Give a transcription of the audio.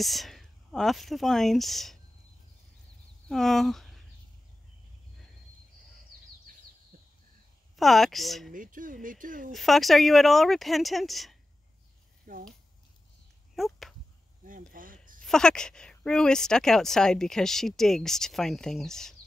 Off the vines. Oh. Fox. Me too, me too. Fox, are you at all repentant? No. Nope. I am Fox. Fox, Rue is stuck outside because she digs to find things.